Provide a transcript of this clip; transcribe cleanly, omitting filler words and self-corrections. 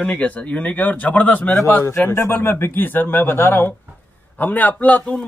Unique है sir, unique है और जबरदस्त मेरे पास ट्रेंडेबल में बिकी सर। मैं बता रहा हूँ, हमने अफलातून।